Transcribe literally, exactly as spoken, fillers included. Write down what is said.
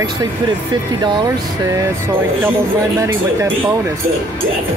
Actually put in fifty dollars, uh, so I doubled my money with that bonus.